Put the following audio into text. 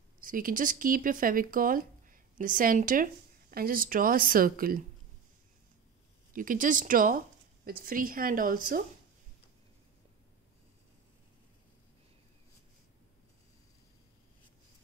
So you can just keep your Fevicol in the center and just draw a circle. You can just draw with free hand also.